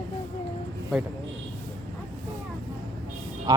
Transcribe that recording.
బయట.